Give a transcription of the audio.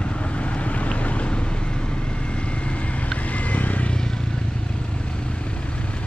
(no speech)